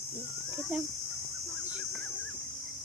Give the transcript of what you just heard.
Ke-6.